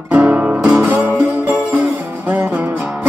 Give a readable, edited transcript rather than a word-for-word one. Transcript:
(no speech)